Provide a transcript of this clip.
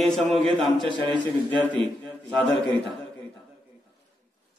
हे समूहगीत आमच्या शाळेचे विद्यार्थी सादर करीत आहेत.